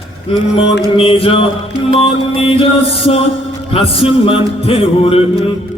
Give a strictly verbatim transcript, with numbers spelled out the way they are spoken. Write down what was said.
못 잊어 못 잊었어 가슴만 태우는.